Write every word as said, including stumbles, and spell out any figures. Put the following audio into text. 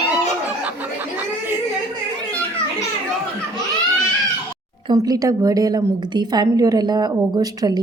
ಕಂಪ್ಲೀಟಾಗಿ ಬರ್ಡೇ ಎಲ್ಲ ಮುಗ್ದು ಫ್ಯಾಮಿಲಿಯವರೆಲ್ಲ ಹೋಗೋಷ್ಟರಲ್ಲಿ.